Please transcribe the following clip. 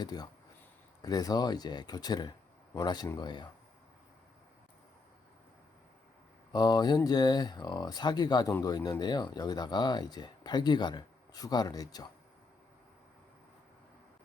해도요. 그래서 이제 교체를 원하시는 거예요. 현재 4기가 정도 있는데요. 여기다가 이제 8기가를 추가를 했죠.